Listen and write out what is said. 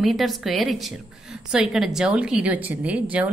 Metre square ఇచ్చారు. So ఇక్కడ జౌల్కి ఇది వచ్చింది. జౌల్.